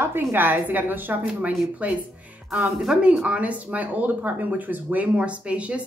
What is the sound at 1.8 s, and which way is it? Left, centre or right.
Speech, right.